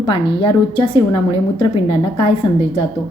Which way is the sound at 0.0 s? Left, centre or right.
Centre.